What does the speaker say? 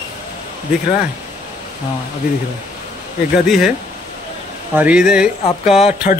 दिख रहा है? हाँ अभी दिख रहा है। ये गदी है और ये आपका थर्ड।